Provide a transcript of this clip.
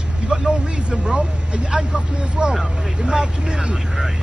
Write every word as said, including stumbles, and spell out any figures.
You got no reason, bro. And you handcuffed me as well in my community.